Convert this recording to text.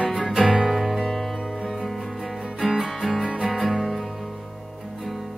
(no speech)